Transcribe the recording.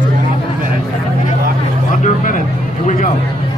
Under a minute. Here we go.